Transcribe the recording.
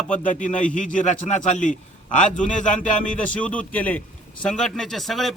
पद्धतीनं ही जी रचना चालली, आज जुने जाणते आम्ही इथं शिवदूत केले, संघटनेचे सगळे.